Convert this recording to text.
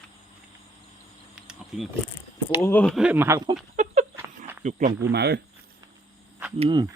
เอากินกัน โอ้ย หมากผม จุกกล่องกูมาเลย